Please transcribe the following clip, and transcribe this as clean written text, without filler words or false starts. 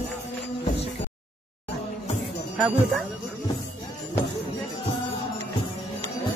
Kaguta.